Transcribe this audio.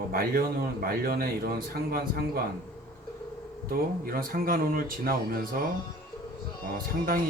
말년에 이런 상관 또 이런 상관운을 지나오면서 상당히.